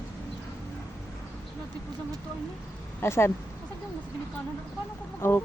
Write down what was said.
Nati ko sa nga to ano. Asan? Asa dyan mas ginikanan na. Paano ko Oh.